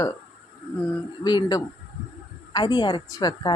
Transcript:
വീണ്ടും അരി അരച്ച് വെക്കാൻ.